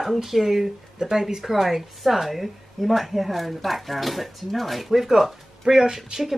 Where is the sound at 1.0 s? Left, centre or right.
Centre.